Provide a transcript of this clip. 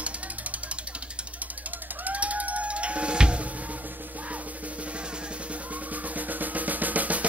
(no speech)